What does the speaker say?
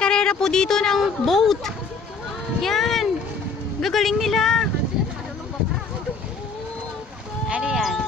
Karera po dito ng boat. Yan. Gagaling nila. Ano yan?